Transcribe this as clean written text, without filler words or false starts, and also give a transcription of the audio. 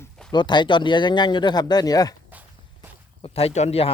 รถไถจอห์นเดียร์ยังอยู่เด้อครับเด้อเนี่ย รถไถจอห์นเดียร์